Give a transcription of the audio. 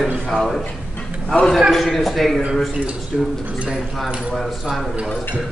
In college. I was at Michigan State University as a student at the same time Luanna Simon was, but